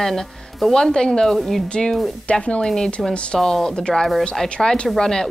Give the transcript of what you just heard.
The one thing though, you do definitely need to install the drivers. I tried to run it